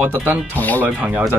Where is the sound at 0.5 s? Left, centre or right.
Centre.